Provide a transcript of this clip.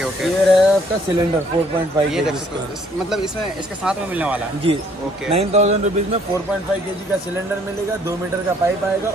ये रहेगा आपका सिलेंडर 4.5 ये देख सकते हो, मतलब इसमें इसके साथ में मिलने वाला है। जी। 9000 रुपीज में 4.5 kg का सिलेंडर मिलेगा, 2 मीटर का पाइप आएगा।